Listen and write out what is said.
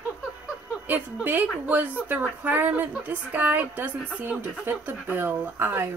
If big was the requirement, this guy doesn't seem to fit the bill. I